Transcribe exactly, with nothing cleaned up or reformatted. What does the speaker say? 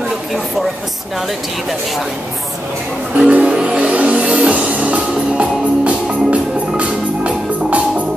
Looking for a personality that shines.